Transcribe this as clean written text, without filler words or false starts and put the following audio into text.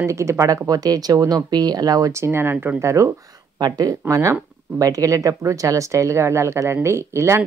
మందికి ఇది పడకపోతే చెవు నొప్పి అలా వచ్చింది అని అంటుంటారు. బట్ మనం బయటికి వెళ్ళేటప్పుడు చాలా స్టైల్గా వెళ్ళాలి కదండి. ఇలాంటి.